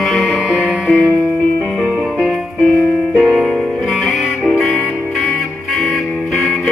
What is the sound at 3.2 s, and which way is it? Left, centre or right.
Music, centre.